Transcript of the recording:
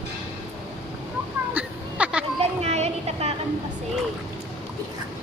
Hagdan nga yan, itapakan mo kasi.